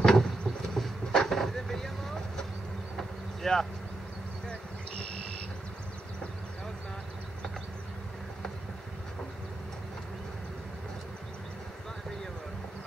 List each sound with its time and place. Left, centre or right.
0.0 s boat: centre
0.7 s vehicle: centre
4.5 s bee: left